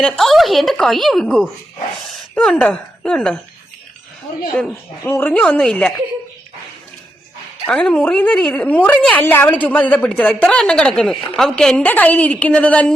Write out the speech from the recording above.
ഓ, എന്റെ കൈ വിഗു. ഇതുണ്ടോ, ഇതുണ്ടോ? മുറിഞ്ഞൊന്നുമില്ല. അങ്ങനെ മുറിയുന്ന രീതി മുറിഞ്ഞല്ല, അവള് ചുമ്മാ ഇതാ പിടിച്ചതാ. ഇത്ര എണ്ണം കിടക്കുന്നു. അവക്ക് എന്റെ കയ്യിൽ ഇരിക്കുന്നത് തന്നെ.